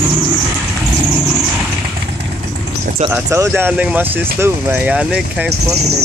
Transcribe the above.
I told y'all nigga my shit stupid, man. Y'all nigga can't fuck with this.